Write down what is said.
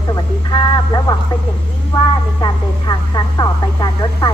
สวัสดิภาพและหวังเป็นอย่างยิ่งว่าในการเดินทางครั้งต่อไปการรถไฟ